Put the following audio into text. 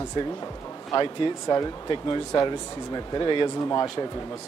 Sevin, IT teknoloji servis hizmetleri ve yazılım AŞ firması.